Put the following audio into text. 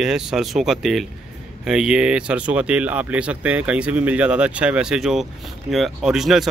ये है सरसों का तेल। ये सरसों का तेल आप ले सकते हैं, कहीं से भी मिल जाए, ज़्यादा अच्छा है। वैसे जो ओरिजिनल।